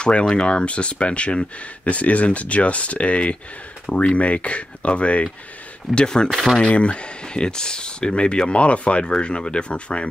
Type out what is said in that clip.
Trailing arm suspension. This isn't just a remake of a different frame. It may be a modified version of a different frame.